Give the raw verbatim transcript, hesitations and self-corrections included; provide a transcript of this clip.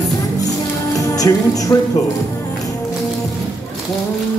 Two triple.